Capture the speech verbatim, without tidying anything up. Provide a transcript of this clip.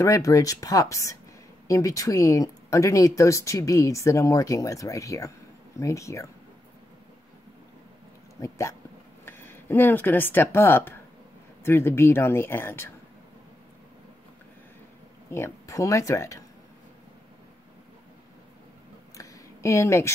Thread bridge pops in between underneath those two beads that I'm working with right here, right here, like that. And then I'm just gonna step up through the bead on the end. And pull my thread. And make